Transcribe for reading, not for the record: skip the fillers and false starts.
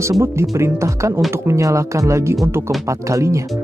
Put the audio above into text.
Tersebut diperintahkan untuk menyalakan lagi untuk keempat kalinya.